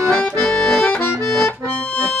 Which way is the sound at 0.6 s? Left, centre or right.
Centre.